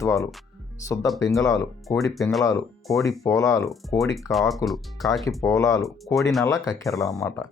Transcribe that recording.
శుద్ధ పింగళాలు, కోడి పింగళాలు, కోడి పోలాలు, కోడి కాకులు, కాకి పోలాలు, కోడి నల్ల కక్కెరలు అన్నమాట.